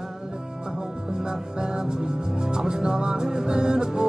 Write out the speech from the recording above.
I left my home and my family. I was not.